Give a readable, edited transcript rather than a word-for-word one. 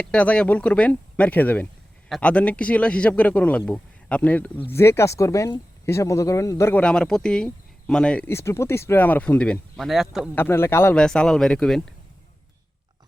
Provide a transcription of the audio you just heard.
একটা জায়গায় ভুল করবেন, মার খেয়ে যাবেন। আধুনিক কৃষি হলে হিসাব করে করুন লাগবো। আপনি যে কাজ করবেন হিসাব মতো করবেন। দরকার পড়লে আমার প্রতি মানে স্প্রে, প্রতি স্প্রে আমার ফোন দিবেন। মানে এত আপনার এলাকা আলাল ভাই আছে, আলাল ভাইরে কইবেন।